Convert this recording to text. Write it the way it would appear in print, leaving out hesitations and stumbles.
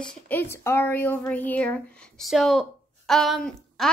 It's Ari over here. So, I